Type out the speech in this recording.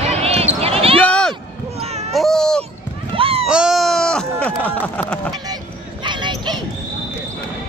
Get it in! Yeah! Oh! Oh!